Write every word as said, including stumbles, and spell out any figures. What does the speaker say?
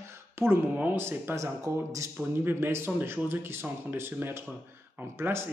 Pour le moment, c'est pas encore disponible, mais ce sont des choses qui sont en train de se mettre en place.